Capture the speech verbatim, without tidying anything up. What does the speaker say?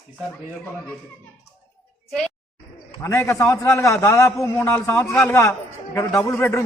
ఈసారి బీజేపీలో చేపిస్తుంది. అనేక సంవత్సరాలుగా, దాదాపు మూడు నాలుగు సంవత్సరాలుగా ఇక్కడ డబుల్ బెడ్రూమ్.